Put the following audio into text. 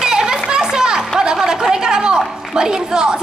M スプラッシュはまだまだこれからもマリーンズを。